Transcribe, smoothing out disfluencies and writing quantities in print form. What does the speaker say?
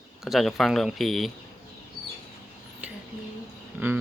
เขาเจ้าอยากฟังเรื่องผี ผี